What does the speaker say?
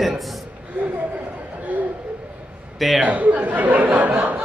There.